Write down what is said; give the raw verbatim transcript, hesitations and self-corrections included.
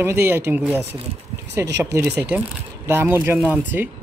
মধ্যে এই আইটেমগুলি আছে, ঠিক আছে? এটা সব লেডিস আইটেম, এটা আম্মুর জন্য আনছি।